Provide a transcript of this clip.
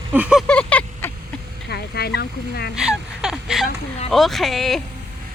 ถ่ายน้องคุมงานให้เดี๋ยวน้องคุมงาน โอเค.